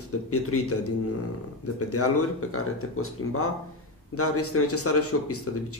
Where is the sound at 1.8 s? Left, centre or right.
Left.